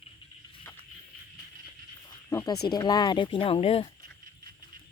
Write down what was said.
เฮาก็สิได้ลาเด้อพี่น้องเด้อ